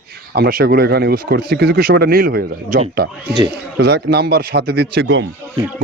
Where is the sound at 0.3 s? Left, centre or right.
Right.